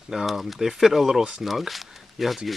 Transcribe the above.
They fit a little snug. You have to get